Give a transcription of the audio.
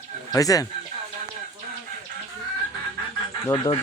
হয়েছে? দৌড় দৌড়।